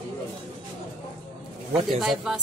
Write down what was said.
What exactly?